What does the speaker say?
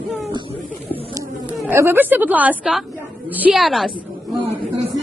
Вибачте, будь ласка, ще раз.